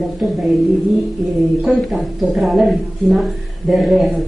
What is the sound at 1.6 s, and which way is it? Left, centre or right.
Speech, centre.